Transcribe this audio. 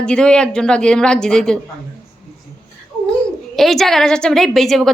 একজন রাখছি। এই জায়গাটা যাচ্ছে আমরা বেজে।